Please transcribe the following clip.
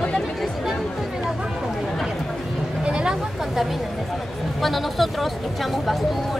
Contaminan tanto en el agua como en la tierra. En el agua contaminan, cuando nosotros echamos basura,